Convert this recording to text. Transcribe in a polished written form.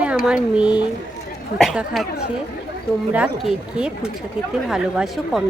আমার মেয়ে ফুচকা খাচ্ছে। তোমরা কে কে ফুচকা খেতে ভালোবাসো কমেন্ট।